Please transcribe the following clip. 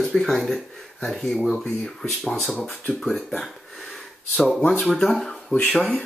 Behind it, and he will be responsible to put it back. So once we're done, we'll show you.